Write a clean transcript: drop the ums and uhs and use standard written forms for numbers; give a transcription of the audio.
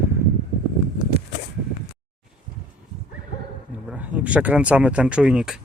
Dobra, i przekręcamy ten czujnik.